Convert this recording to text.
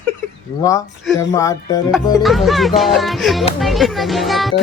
वाह, टमाटर बड़े मजेदार।